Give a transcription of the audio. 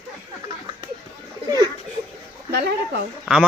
ভালো করে কও। আমার।